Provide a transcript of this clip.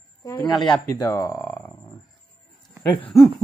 Tingali abi to.